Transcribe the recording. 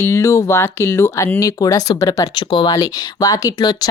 ఇల్లు వాకిళ్ళు అన్నీ కూడా శుభ్రపరచుకోవాలి. వాకిట్లో.